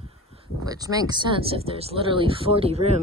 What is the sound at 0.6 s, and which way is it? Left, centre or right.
Speech, centre.